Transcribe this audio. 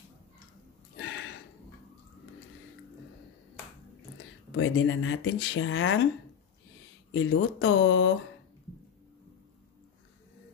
Pwede na natin siyang iluto.